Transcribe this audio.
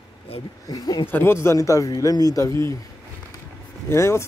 So I want to do an interview. Let me interview you. Yeah, what's